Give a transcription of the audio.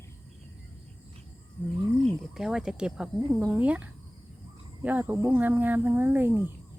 เดี๋ยวแก้วว่าจะเก็บผักบุ้งตรงเนี้ย ยอดผักบุ้งงามๆทั้งนั้นเลยนี่